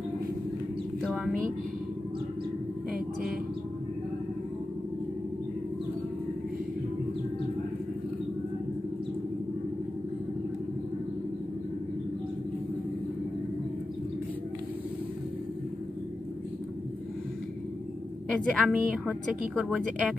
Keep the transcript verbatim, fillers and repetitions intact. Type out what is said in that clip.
তো আমি এই যে এই যে আমি হচ্ছে কি করব যে এক।